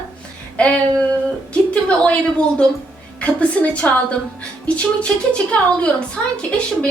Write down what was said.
Gittim ve o evi buldum. Kapısını çaldım. İçimi çeke çeke ağlıyorum. Sanki eşim beni